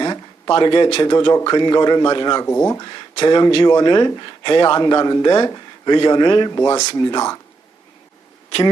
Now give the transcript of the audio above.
빠르게 제도적 근거를 마련하고 재정 지원을 해야 한다는 데 의견을 모았습니다.